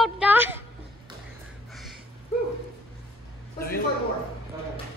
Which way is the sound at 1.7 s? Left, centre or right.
Centre.